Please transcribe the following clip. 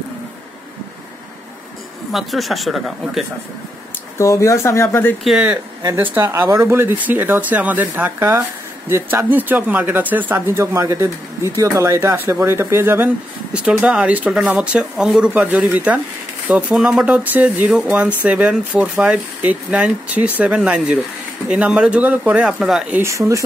মাত্র 700 টাকা। ওকে, তো ভিউয়ার্স, আমি আপনাদেরকে অ্যাড্রেসটা আবারও বলে দিচ্ছি। এটা হচ্ছে আমাদের ঢাকা যে চাঁদনি চক মার্কেট আছে, চাঁদনি চক মার্কেটের দ্বিতীয় তলা। এটা আসলে পরে এটা পেয়ে যাবেন স্টলটা। আর স্টলটার নাম হচ্ছে অঙ্গরূপা জরি বিতান। তো ফোন নাম্বারটা হচ্ছে 01745893790। এই নাম্বারে যোগাযোগ করে আপনারা এই সুন্দর।